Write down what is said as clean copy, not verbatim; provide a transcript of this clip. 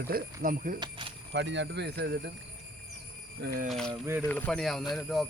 നമുക്ക് പടിഞ്ഞാട്ട് ഫേസ് ചെയ്തിട്ട് വീടുകൾ പണിയാവുന്ന ഒരു.